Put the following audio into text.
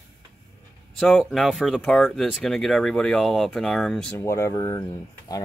So now for the part that's going to get everybody all up in arms and whatever, and I